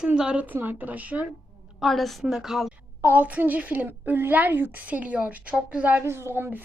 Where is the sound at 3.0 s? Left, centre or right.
Right.